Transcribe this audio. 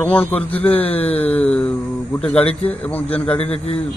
ଆକ୍ରମଣ କରିଥିଲେ ଗୋଟେ ଗାଡ଼ିକେ ଏବଂ ଯେନ୍ ଗାଡ଼ିରେ କି।